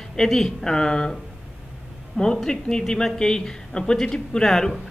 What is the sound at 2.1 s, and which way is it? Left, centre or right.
A man's voice, centre.